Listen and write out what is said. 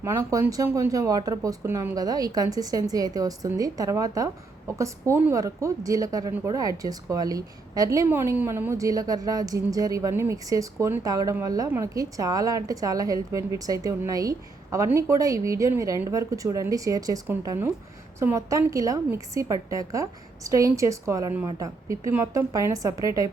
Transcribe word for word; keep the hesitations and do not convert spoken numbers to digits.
మనం కొంచెం కొంచెం వాటర్ పోసుకున్నాం కదా, ఈ కన్సిస్టెన్సీ అయితే వస్తుంది. తర్వాత ఒక స్పూన్ వరకు జీలకర్రను కూడా యాడ్ చేసుకోవాలి. ఎర్లీ మార్నింగ్ మనము జీలకర్ర, జింజర్ ఇవన్నీ మిక్స్ చేసుకొని తాగడం వల్ల మనకి చాలా అంటే చాలా హెల్త్ బెనిఫిట్స్ అయితే ఉన్నాయి. అవన్నీ కూడా ఈ వీడియోని మీరు ఎండ్ వరకు చూడండి, షేర్ చేసుకుంటాను. సో మొత్తానికి ఇలా మిక్సీ పట్టాక స్ట్రెయిన్ చేసుకోవాలన్నమాట. పిప్పి మొత్తం పైన సపరేట్ అయిపోతుంది.